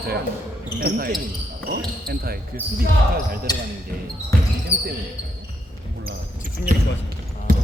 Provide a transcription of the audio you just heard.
리듬 때문일까요? 어? hentai. 그 수비 붙어야 잘 들어가는 게 리듬 때문일까요? 몰라. 집중력이 좋아지니까.